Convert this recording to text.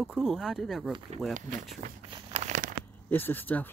Cool. How did that rope get way up in that tree? It's the stuff.